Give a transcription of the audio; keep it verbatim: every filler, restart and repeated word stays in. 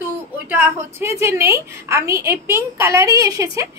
ওইটা হচ্ছে যে নেই, আমি এই পিঙ্ক কালারই এসেছে।